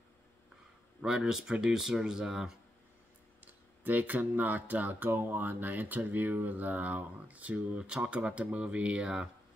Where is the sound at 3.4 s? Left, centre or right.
Right.